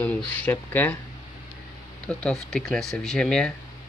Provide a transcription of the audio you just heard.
Już szczepkę, to wtyknę sobie w ziemię.